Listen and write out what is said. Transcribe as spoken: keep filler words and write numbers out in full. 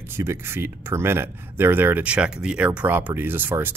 cubic feet per minute. They're there to check the air properties as far as